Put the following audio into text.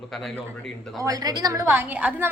കാരണം അതിൽ ഓൾറെഡി ഉണ്ട്. ഓൾറെഡി നമ്മൾ വാങ്ങി അത്.